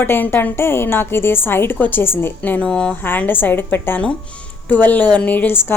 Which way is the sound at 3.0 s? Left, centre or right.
Left.